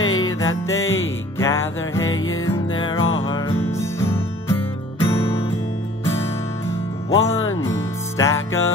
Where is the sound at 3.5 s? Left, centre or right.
Centre.